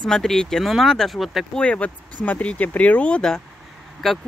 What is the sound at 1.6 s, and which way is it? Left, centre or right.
Speech, centre.